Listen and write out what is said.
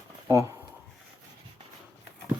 О.